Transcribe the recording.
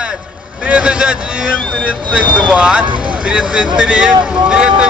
31, 32, 33, 34.